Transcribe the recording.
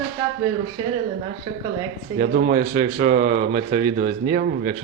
Так, ви розширили нашу колекцію. Я думаю, що якщо ми це відео знімемо, якщо